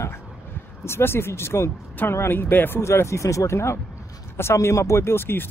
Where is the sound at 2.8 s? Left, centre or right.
Left.